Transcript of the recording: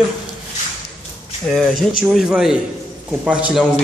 A gente hoje vai compartilhar um